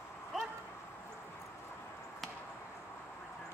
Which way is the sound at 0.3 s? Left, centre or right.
Centre.